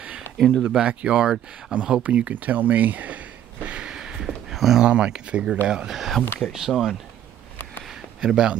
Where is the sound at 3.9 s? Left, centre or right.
Centre.